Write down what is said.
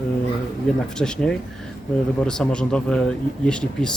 jednak wcześniej. Wybory samorządowe, jeśli PiS